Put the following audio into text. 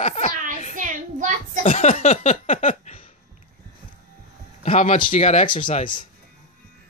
Exercise and what's the How much do you got to exercise?